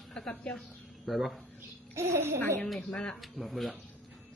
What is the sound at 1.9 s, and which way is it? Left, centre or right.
Speech, right.